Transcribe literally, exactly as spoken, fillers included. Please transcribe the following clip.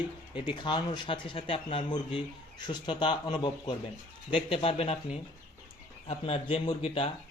এটি খাওয়ানোর সাথে সাথে আপনার মুরগি সুস্থতা অনুভব করবেন। দেখতে পারবেন আপনি আপনার যে মুরগিটা।